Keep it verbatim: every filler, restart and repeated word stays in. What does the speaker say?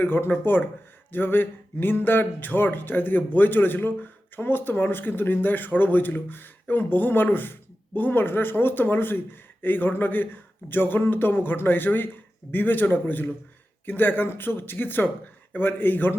ঘটনার পর যেভাবে নিন্দার ঝড় চারিদিকে বয়ে চলেছিল, সমস্ত মানুষ কিন্তু নিন্দায় সরব হয়েছিল এবং বহু মানুষ, বহু মানুষ নয়, সমস্ত মানুষই এই ঘটনাকে জঘন্যতম ঘটনা হিসেবেই বিবেচনা করেছিল। কিন্তু একাংশ চিকিৎসক এবার এই ঘটনা।